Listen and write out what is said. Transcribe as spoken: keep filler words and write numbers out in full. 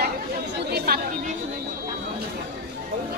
সুতি পাত্তি দিয়ে।